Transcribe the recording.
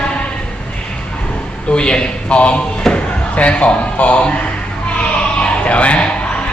ตู้เย็นพร้อม แช่ของพร้อม แจ๋วไหม?